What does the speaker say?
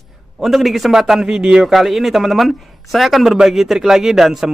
Untuk di kesempatan video kali ini teman-teman, saya akan berbagi trik lagi dan